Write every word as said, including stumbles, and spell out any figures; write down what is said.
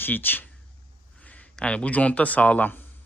Hiç. Yani bu conta sağlam.